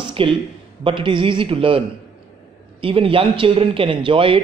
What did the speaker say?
Skill, but it is easy to learn. Even young children can enjoy it.